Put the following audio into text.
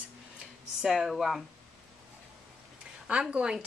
So I'm going